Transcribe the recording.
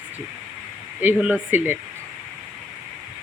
এই হলো সিলেট।